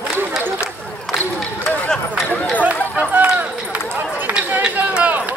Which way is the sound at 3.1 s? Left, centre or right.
Right.